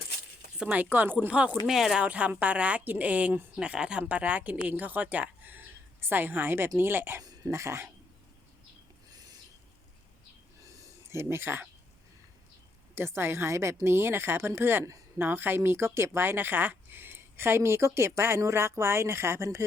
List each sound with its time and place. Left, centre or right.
0.6 s a woman's voice: centre
1.3 s speech: centre
2.0 s a woman's voice: centre
7.2 s speech: right
9.1 s a sound: right
10.6 s a sound: right
12.9 s speech: right